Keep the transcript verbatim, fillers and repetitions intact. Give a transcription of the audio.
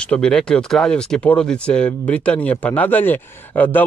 Što bi rekli, od kraljevske porodice Britanije pa nadalje, da.